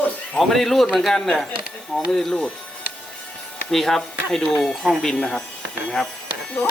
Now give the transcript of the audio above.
อ๋อไม่ได้รูดเหมือนกันเนี่ยอ๋อไม่ได้รูด นี่ครับ ให้ดูห้องบินนะครับ เห็นไหมครับ